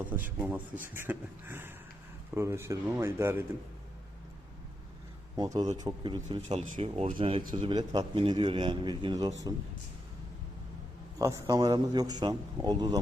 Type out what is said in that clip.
Çıkmaması için uğraşıyorum ama idare edin. Motor da çok gürültülü çalışıyor. Orijinal egzozu bile tatmin ediyor yani, bilginiz olsun. Kask kameramız yok şu an. Olduğu zaman.